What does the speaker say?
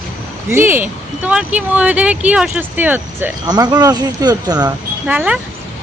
কি তোমার কি মুভি দেখে কি অস্বস্তি হচ্ছে? আমার কোনো অস্বস্তি হচ্ছে না। তাহলে?